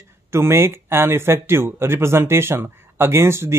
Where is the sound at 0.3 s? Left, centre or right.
Right.